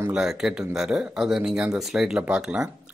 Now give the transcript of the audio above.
கேட்டிருந்தார். அதை நீங்கள் அந்த ஸ்லைடில் பார்க்கலாம்.